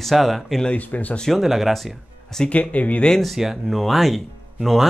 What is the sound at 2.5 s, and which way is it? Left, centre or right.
Speech, left.